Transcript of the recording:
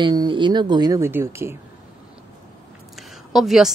You no go dey okay. Obviously.